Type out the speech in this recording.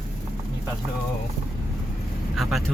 มีปลาทู เอาปลาทู